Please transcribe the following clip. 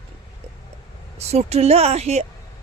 सुटलं आहे.